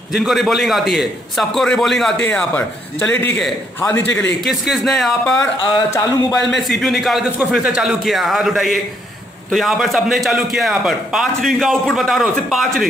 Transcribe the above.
जिनको रिबॉलिंग आती है, सबको रिबॉलिंग आती है यहाँ पर। चलिए ठीक है, हाथ नीचे करिए। किस किस ने यहाँ पर चालू मोबाइल में सीपीयू निकाल के उसको फिर से चालू किया, हाथ उठाइए। तो यहाँ पर सबने चालू किया। यहाँ पर 5 रिंग का आउटपुट बता रहा हूँ, सिर्फ 5 रिंग।